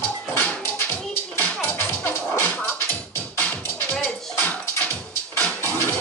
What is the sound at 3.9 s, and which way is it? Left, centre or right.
Music, left.